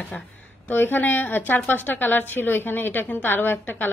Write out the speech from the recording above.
টাকা। তো এখানে 4-5টা কালার ছিল এখানে, এটা কিন্তু আরো একটা কালার।